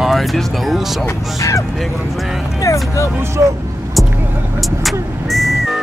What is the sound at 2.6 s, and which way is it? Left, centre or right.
Speech, left.